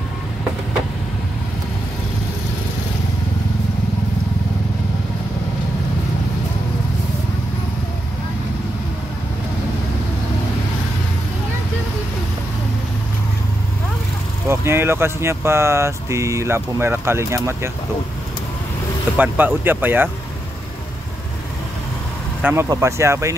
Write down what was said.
Pokoknya lokasinya pas di lampu merah Kalinyamat ya, tuh. Depan PAUD ya Pak ya. Sama bapak siapa ini?